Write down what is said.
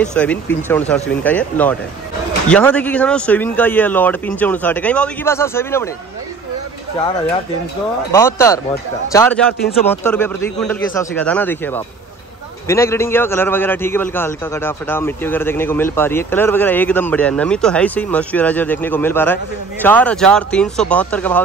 Soybean 559 soybean का ये lot है। यहाँ देखिए किसानों सोयाबीन का ये लॉट 559 है। कहीं बाबू की पास सोयाबीन अपने 4372 4372 रुपये प्रति क्विंटल के हिसाब से का दाना देखिए अब आप, बिना ग्रेडिंग के कलर वगैरह ठीक है, बल्कि हल्का कटा फटा मिट्टी वगैरह देखने को मिल पा रही है। कलर वगैरह एकदम बढ़िया, नमी तो है ही सही, मॉइस्चराइजर देखने को मिल पा रहा है। 4372 का भाव।